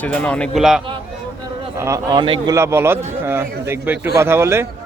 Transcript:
যেন অনেকগুলা বলদ, দেখবো একটু কথা বলে।